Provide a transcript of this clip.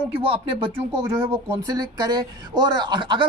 कि वो अपने बच्चों को जो है वो काउंसलिंग करे और अगर।